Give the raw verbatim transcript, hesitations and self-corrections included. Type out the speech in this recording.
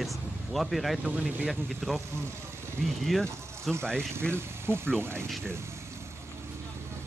Letzten Vorbereitungen werden getroffen, wie hier zum Beispiel Kupplung einstellen.